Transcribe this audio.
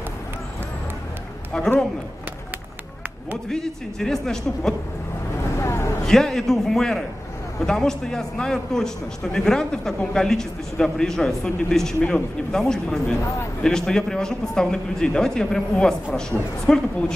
Огромное. Вот видите, интересная штука. Вот я иду в мэры, потому что я знаю точно, что мигранты в таком количестве сюда приезжают, сотни тысяч миллионов, не потому что или что я привожу подставных людей. Давайте я прям у вас спрошу. Сколько получили?